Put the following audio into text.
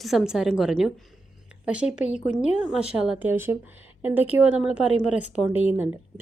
സംസാരം കുറഞ്ഞു. പക്ഷേ ഇപ്പോൾ ഈ കുഞ്ഞ് മാഷാ അല്ലാഹ് അത്യാവശ്യം എന്തൊക്കെയോ നമ്മൾ പറയുമ്പോൾ റെസ്പോണ്ട് ചെയ്യുന്നുണ്ട്.